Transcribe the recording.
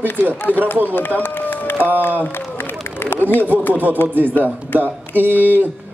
Микрофон вот там. Нет, вот здесь, да. И...